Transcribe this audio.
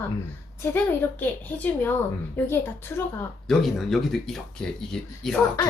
제대로 이렇게 해주면 여기에 다 들어가. 여기도 이렇게 이게 이렇게.